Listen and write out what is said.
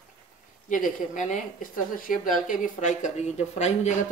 ये देखिए मैंने इस तरह से शेप डाल के अभी फ्राई कर रही हूँ। जब फ्राई हो जाएगा।